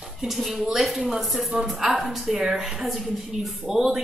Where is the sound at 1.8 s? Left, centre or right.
Right.